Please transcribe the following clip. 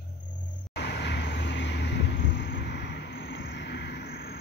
(no speech)